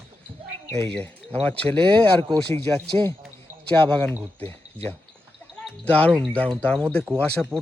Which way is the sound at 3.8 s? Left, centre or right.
Centre.